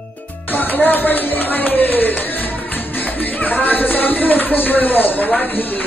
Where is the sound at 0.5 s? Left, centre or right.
Left.